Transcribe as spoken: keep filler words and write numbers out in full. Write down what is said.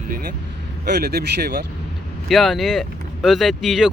Birliği'ni. Öyle de bir şey var. Yani özetleyecek.